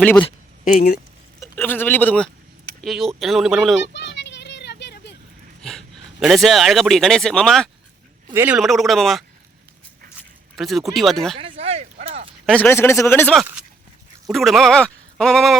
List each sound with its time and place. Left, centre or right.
0.0 s speech: centre
0.6 s speech: left
1.4 s speech: centre
3.9 s a sound: left
5.6 s speech: centre
8.3 s speech: centre
10.5 s speech: centre
11.3 s speech: right
12.5 s speech: centre